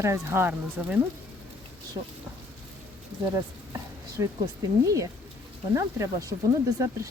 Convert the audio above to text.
Стараюсь гарно завинути, що зараз швидко стемніє, бо нам треба, щоб воно до завтрашнього.